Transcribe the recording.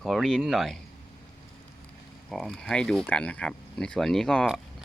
ขอรีนิดหน่อย ก็ให้ดูกันนะครับ ในส่วนนี้ก็